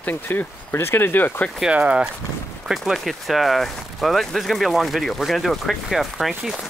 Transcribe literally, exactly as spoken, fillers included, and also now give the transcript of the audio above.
Thing too. We're just gonna do a quick, uh, quick look at, uh, well, this is gonna be a long video. We're gonna do a quick uh, Frankie.